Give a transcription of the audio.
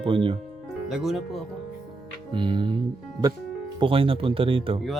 Po niyo? Laguna po ako. Ba't po kayo napunta rito? Gawa.